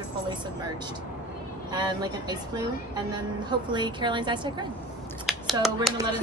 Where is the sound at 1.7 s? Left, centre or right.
Centre.